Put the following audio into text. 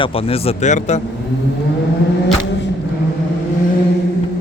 Ляпа не затерта.